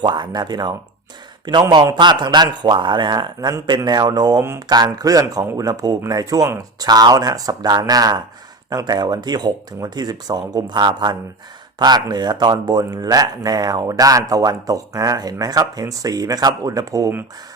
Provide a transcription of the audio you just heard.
ขวานะพี่น้อง พี่น้องมองภาพทางด้านขวานะฮะนั่นเป็นแนวโน้มการเคลื่อนของอุณหภูมิในช่วงเช้านะฮะสัปดาห์หน้า ตั้งแต่วันที่ 6 ถึงวันที่ 12 กุมภาพันธ์ ภาคเหนือตอนบนและแนวด้านตะวันตกนะฮะเห็นไหมครับ เห็นสีไหมครับ อุณหภูมิ